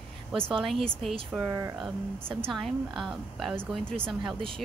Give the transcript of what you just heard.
Was following his page for some time. I was going through some health issue.